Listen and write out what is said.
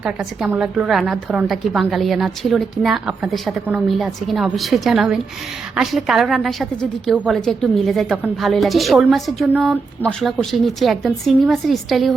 কার কাছে কেমন লাগলো, রান্নার ধরনটা কি বাঙালিয়ানা ছিল কিনা, আপনাদের সাথে কোনো মিল আছে কিনা অবশ্যই জানাবেন। আসলে কারো রান্নার সাথে যদি কেউ বলে যে একটু মিলে যায় তখন ভালোই লাগে। শোল মাছের জন্য মশলা কষিয়ে নিচ্ছি, একদম চিংড়ি মাছের স্টাইলে।